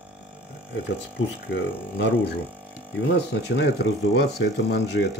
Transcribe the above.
этот спуск наружу. И у нас начинает раздуваться эта манжета.